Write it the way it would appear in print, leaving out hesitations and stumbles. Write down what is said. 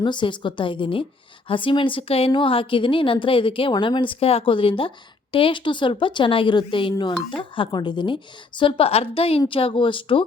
ಸೇರಿಸ್ಕೊತಾ ಇದ್ದೀನಿ. ಹಸಿಮೆಣಸಿನ್ಕಾಯನ್ನು ಹಾಕಿದ್ದೀನಿ. ನಂತರ ಇದಕ್ಕೆ ಒಣಮೆಣಸಿನ್ಕಾಯಿ ಹಾಕೋದ್ರಿಂದ ಟೇಸ್ಟು ಸ್ವಲ್ಪ ಚೆನ್ನಾಗಿರುತ್ತೆ ಇನ್ನೂ ಅಂತ ಹಾಕ್ಕೊಂಡಿದ್ದೀನಿ. ಸ್ವಲ್ಪ ಅರ್ಧ ಇಂಚಾಗುವಷ್ಟು.